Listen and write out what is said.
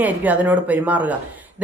ആയിരിക്കും അതിനോട് പെരുമാറുക.